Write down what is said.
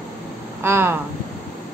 Ah.